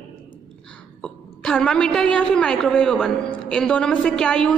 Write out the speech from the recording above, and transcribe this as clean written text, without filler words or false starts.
thermometer या फिर microwave oven, इन दोनों में से क्या यूज़